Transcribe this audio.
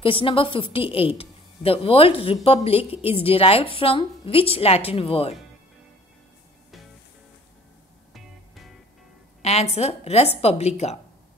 Question number 58. The word republic is derived from which Latin word? Answer, res publica.